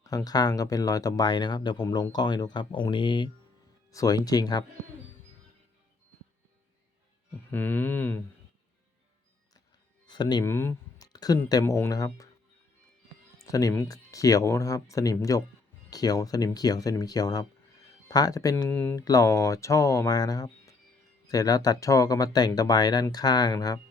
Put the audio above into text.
ข้างๆก็เป็นรอยตะไบนะครับ เดี๋ยวผมลงกล้องให้ดูครับ องค์นี้ สวยจริงๆครับ สนิมขึ้นเต็มองค์นะครับ สนิมเขียวนะครับ สนิมหยกเขียว สนิมเขียว สนิมเขียวนะครับ พระจะเป็นหล่อช่อมานะครับ เสร็จแล้วตัดช่อก็มาแต่งตะไบด้านข้างนะครับ